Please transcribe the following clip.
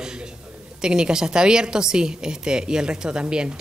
Técnica ya está abierto, sí, y el resto también.